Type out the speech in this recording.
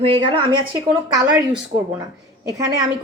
হয়ে গেল। আমি আজকে কোনো কালার ইউজ করব না। এখানে আমি।